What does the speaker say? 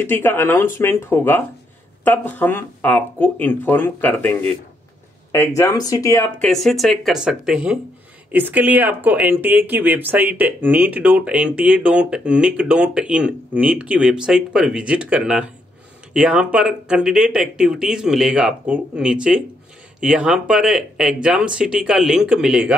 City का announcement होगा तब हम आपको इन्फॉर्म कर देंगे। एग्जाम सिटी आप कैसे चेक कर सकते हैं, इसके लिए आपको एनटीए की website neet.nta.nic.in NEET की वेबसाइट पर विजिट करना है। यहाँ पर कैंडिडेट एक्टिविटीज मिलेगा आपको नीचे, यहाँ पर एग्जाम सिटी का लिंक मिलेगा।